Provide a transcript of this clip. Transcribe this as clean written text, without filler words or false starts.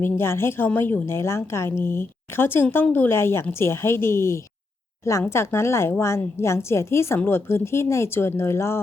วิญญาณให้เขามาอยู่ในร่างกายนี้ เขาจึงต้องดูแลหยางเจี๋ยให้ดี หลังจากนั้นหลายวัน หยางเจี๋ยที่สำรวจพื้นที่ในจวนโดยรอบ